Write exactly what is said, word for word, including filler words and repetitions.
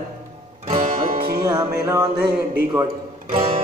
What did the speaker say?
अखियां मिलांदे, D cord.